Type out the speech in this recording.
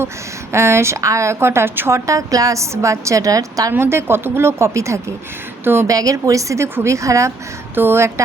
কটা ছটা ক্লাস বাচ্চাটার, তার মধ্যে কতগুলো কপি থাকে। তো ব্যাগের পরিস্থিতি খুবই খারাপ। তো একটা।